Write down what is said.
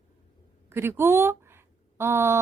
그리고